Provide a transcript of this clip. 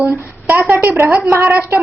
त्यासाठी बृहद महाराष्ट्र.